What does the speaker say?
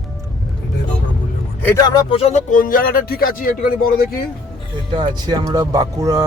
এটাই বাঁকুড়া বোর্ডের। এটা আমরা প্রশান্ত কোন জায়গাটা ঠিক আছি একটুখানি বলো দেখি। এটা আছে আমরা বাঁকুড়া।